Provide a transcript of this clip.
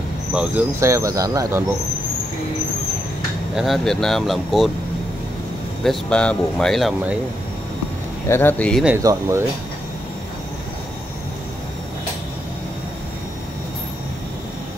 Bảo dưỡng xe và dán lại toàn bộ. SH Việt Nam làm côn, Vespa bổ máy làm máy, SH Ý này dọn mới.